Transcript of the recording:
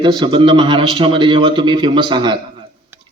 तर सबंध महाराष्ट्रामध्ये जेव्हा तुम्ही फेमस आहात.